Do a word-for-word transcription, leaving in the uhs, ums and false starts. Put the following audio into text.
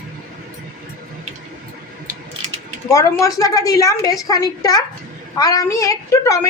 গরম মশলাটা দিলাম বেশ খানিকটা, আর আমি একটু টমেটো।